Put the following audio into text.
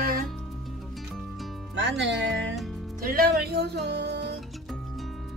마늘, 들나물 효소.